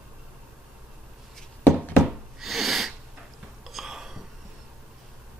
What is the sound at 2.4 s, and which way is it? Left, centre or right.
Snort, centre.